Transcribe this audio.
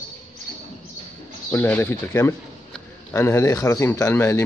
ولا هذا فلتر كامل. عندنا هذا خراطيم تاع الماء اللي.